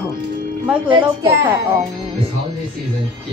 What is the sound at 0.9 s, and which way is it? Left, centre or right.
Speech, centre.